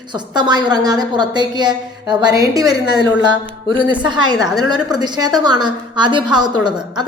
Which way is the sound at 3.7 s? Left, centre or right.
Centre.